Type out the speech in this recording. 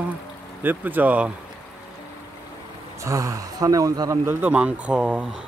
예쁘죠? 자, 산에 온 사람들도 많고.